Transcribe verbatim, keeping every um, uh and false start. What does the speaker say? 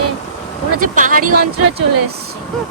মনে হচ্ছে পাহাড়ি অঞ্চলে চলে এসেছি।